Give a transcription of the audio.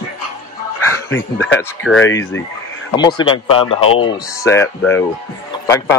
I mean, that's crazy. I'm gonna see if I can find the whole set though. If I can find